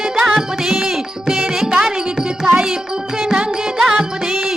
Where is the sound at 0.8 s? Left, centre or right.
Centre.